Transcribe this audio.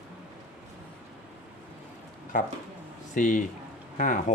ครับ 4 5 6